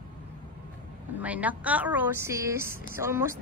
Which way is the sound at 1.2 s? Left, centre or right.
Centre.